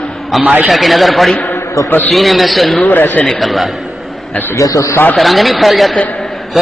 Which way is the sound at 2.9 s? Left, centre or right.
Left.